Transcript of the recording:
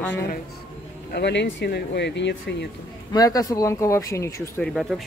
Нравится. А Валенсии, ой, Венеции нету. Моя Касабланка вообще не чувствую, ребят. Вообще.